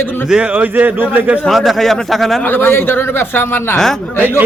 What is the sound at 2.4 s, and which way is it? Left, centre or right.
Speech, left.